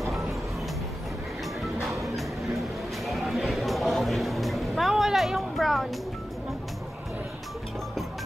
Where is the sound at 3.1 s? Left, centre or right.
Centre.